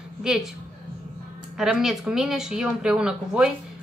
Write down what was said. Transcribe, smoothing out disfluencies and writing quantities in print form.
Deci, rămâneți cu mine și eu împreună cu voi.